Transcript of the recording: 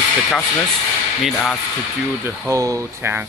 The customers need us to do the whole tank.